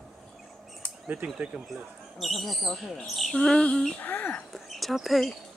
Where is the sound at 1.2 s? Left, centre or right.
Right.